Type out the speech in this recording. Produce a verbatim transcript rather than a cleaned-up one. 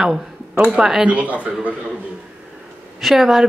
Nou, opa en Wil het af hebben, wat ook Cher waren.